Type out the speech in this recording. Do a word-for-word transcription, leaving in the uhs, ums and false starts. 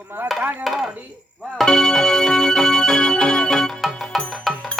வா, தாங்க, வா. வா.